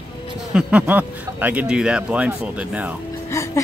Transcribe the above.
I can do that blindfolded now.